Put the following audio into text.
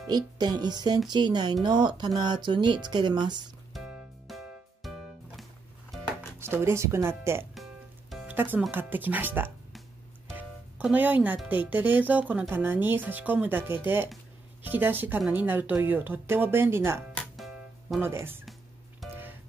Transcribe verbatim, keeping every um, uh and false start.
いってんいちセンチ以内の棚厚につけれます。ちょっと嬉しくなってふたつも買ってきました。このようになっていて、冷蔵庫の棚に差し込むだけで引き出し棚になるというとっても便利なものです。